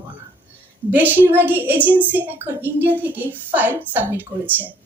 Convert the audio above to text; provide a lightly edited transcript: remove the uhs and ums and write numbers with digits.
না। বেশিরভাগই এজেন্সি এখন ইন্ডিয়া থেকে ফাইল সাবমিট করেছে।